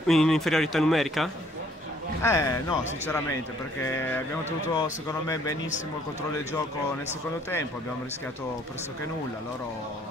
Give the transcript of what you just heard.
In inferiorità numerica? No, sinceramente, perché abbiamo tenuto secondo me benissimo il controllo del gioco nel secondo tempo, abbiamo rischiato pressoché nulla, loro